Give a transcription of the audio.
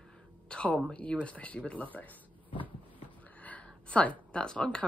Tom, you especially would love this. So that's what I'm